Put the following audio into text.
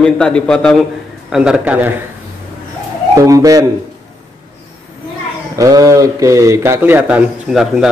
Minta dipotong antarkannya. Tumben. Oke, gak kelihatan. Sebentar.